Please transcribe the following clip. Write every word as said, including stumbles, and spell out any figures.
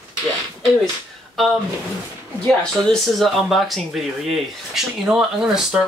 Yeah. Anyways, um, yeah, so this is an unboxing video, yay. Actually, you know what? I'm gonna start